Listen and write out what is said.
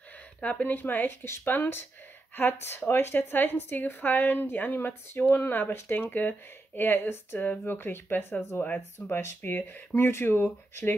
Da bin ich mal echt gespannt. Hat euch der Zeichenstil gefallen, die Animationen? Aber ich denke, er ist wirklich besser so als zum Beispiel Mewtwo schlägt.